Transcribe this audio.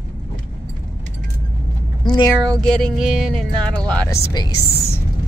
Narrow getting in and not a lot of space.